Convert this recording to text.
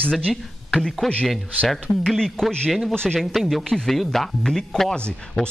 Precisa de glicogênio, certo? Glicogênio você já entendeu que veio da glicose, ou